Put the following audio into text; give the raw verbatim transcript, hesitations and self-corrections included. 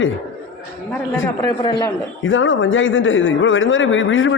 അവന്മാരെല്ലാവരും അപ്പുറം ഇപ്പുറം എല്ലാം ഉണ്ട്. ഇതാണോ പഞ്ചായത്തിന്റെ ഇത്? ഇവിടെ വരുന്നവരെ ഭീ- ഭീഷണിപ്പെടു.